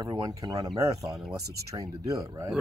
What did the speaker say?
Everyone can run a marathon unless it's trained to do it, right?